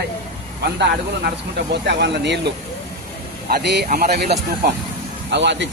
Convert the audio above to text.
100 అడుగులు నడుచుకుంటూ పోతే వాళ్ళ నీళ్లు. అది అమరవీరుల స్తూపం. అది.